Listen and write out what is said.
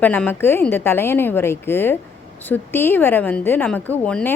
இப்போ நமக்கு இந்த தலையணை உரைக்கு சுற்றி வர வந்து நமக்கு 1.25.